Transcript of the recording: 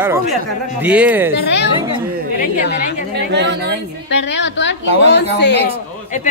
10. Perreo. Merengue, merengue, merengue. Perreo, tú aquí. 11.